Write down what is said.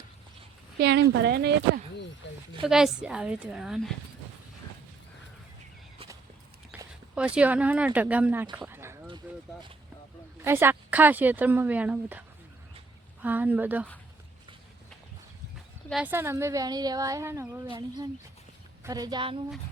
પેણી ભરાય નહીં એટલે. તો ગાઈસ, આવી રીતે વેણવાના, પછી ઓનો ઢગામ નાખવાના. ગાઈસ, આખા ક્ષેત્રમાં વેણો બધો, ભાન બધો. તો ગાઈસ, ને અમે વેણી રહેવા આવ્યા ને, હવે વેણી હે ને ઘરે જવાનું.